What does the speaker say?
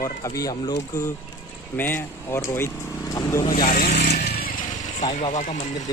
और अभी हम लोग, मैं और रोहित, हम दोनों जा रहे हैं साईं बाबा का मंदिर।